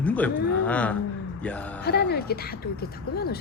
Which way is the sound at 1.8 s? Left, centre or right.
Left.